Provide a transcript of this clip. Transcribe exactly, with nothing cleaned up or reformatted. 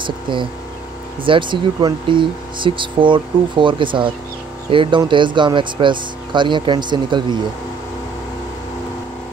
सकते हैं Z C U twenty six four two four के साथ eight down Tezgam express Kharian cantt से निकल रही है।